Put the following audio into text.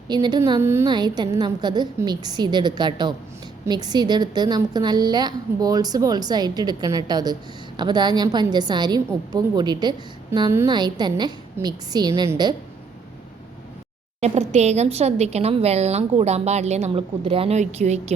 എന്നിട്ട് നന്നായി തന്നെ നമുക്കത് മിക്സ് ചെയ്തെടുക്കാം കേട്ടോ. മിക്സ് ചെയ്തെടുത്ത് നമുക്ക് നല്ല ബോൾസ് ബോൾസായിട്ട് എടുക്കണം കേട്ടോ അത്. അപ്പോൾ അതാ ഞാൻ പഞ്ചസാരയും ഉപ്പും കൂടിയിട്ട് നന്നായി തന്നെ മിക്സ് ചെയ്യുന്നുണ്ട്. പിന്നെ പ്രത്യേകം ശ്രദ്ധിക്കണം, വെള്ളം കൂടാൻ പാടില്ല. നമ്മൾ കുതിരാൻ ഒഴുക്കി.